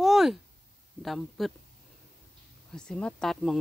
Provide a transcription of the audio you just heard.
ย ดำปึ๊ด ข้อยสิมาตัดหม่อง